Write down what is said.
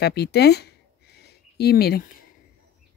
Decapité y miren.